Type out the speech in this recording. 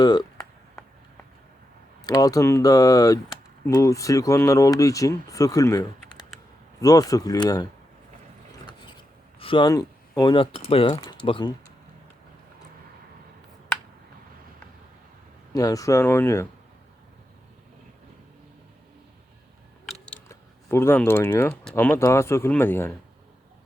Altında bu silikonlar olduğu için sökülmüyor. Zor sökülüyor yani. Şu an oynattık bayağı. Bakın. Yani şu an oynuyor. Buradan da oynuyor ama daha sökülmedi yani.